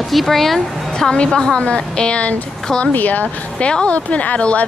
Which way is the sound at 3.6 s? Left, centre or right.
Left.